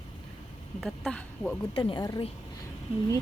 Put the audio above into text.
Gata, wa gud ta ni ari.